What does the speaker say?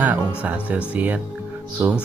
5 องศาเซลเซียส สูง